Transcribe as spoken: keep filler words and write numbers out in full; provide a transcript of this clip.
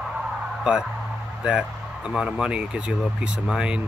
But that amount of money gives you a little peace of mind.